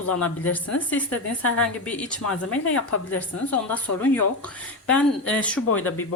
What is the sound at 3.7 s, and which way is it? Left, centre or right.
A woman's voice, centre.